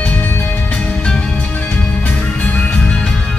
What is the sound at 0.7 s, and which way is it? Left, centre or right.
Music, centre.